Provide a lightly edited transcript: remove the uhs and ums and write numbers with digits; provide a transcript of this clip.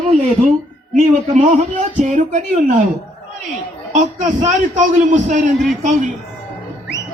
లేదు, నీ ఒక మోహంలో చేరుకొని ఉన్నావు. ఒక్కసారి కౌగులు ముసైరంద్రి కౌగులు.